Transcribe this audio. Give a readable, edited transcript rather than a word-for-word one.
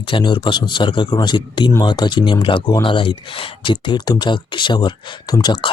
जानेवारीपासून सरकारकडून असे तीन महत्त्वाचे नियम लागू होणार आहेत, जे थेट तुमच्या खिशावर, तुमच्या.